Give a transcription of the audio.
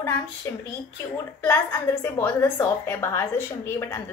Damn shimmery, cute, plus अंदर से बहुत ज़्यादा सॉफ्ट है, बाहर से शिमरी बट अंदर।